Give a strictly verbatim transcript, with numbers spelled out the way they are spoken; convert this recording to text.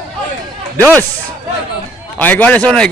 Dos. Ay, iguales uno.